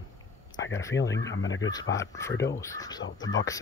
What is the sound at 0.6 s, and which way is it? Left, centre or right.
Speech, left.